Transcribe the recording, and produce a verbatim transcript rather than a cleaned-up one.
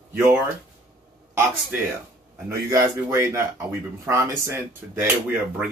Your oxtail. I know you guys been waiting. We've been promising. Today we are bringing.